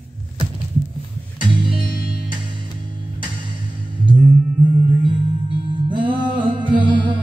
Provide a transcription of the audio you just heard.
눈물이 난다.